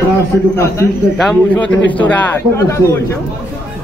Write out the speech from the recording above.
Tamo junto, misturado.